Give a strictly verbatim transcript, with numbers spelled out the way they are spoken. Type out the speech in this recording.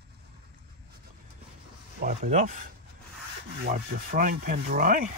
Wipe it off. Wipe the frying pan dry.